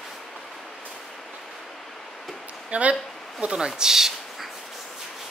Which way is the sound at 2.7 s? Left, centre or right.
Right.